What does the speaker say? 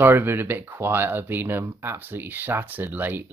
Sorry I've been a bit quiet. I've been absolutely shattered lately.